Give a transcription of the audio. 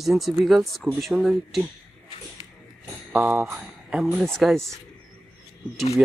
Emergency vehicles, খুবই সুন্দর একটি ambulance guys, DB.